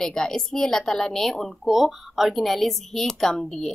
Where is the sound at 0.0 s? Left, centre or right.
Centre.